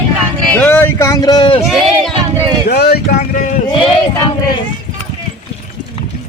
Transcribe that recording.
Jai Congress, Jai Congress.